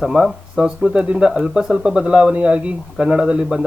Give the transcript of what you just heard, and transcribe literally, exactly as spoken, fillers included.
ಸಮ ಸಂಸ್ಕೃತದಿಂದ ಅಲ್ಪ ಸ್ವಲ್ಪ ಬದಲಾವಣೆಯಾಗಿ ಕನ್ನಡದಲ್ಲಿ ಬಂದ.